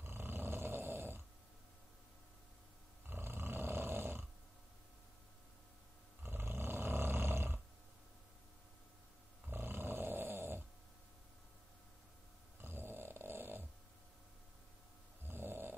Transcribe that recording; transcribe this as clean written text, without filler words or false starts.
(no speech)